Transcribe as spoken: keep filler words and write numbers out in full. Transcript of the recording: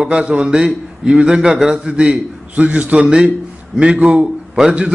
అవకాశం ఉంది. ఈ విధంగా గ్రహస్థితి సూచిస్తుంది. మీకు పరిచితులు.